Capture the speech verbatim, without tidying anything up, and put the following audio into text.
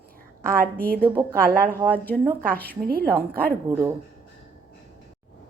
আর দিয়ে দেবো কালার হওয়ার জন্য কাশ্মীরি লঙ্কার গুঁড়ো।